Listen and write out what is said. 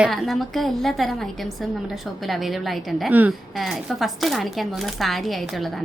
നമുക്ക് എല്ലാ തരം ഐറ്റംസും നമ്മുടെ ഷോപ്പിൽ അവൈലബിൾ ആയിട്ടുണ്ട്. ഇപ്പൊ ഫസ്റ്റ് കാണിക്കാൻ പോകുന്ന സാരി ആയിട്ടുള്ളതാണ്.